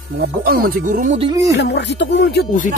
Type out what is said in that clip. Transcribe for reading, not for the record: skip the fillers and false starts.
Mga buang man siguro mo dili. Alam murag si Tukmol jud. O si.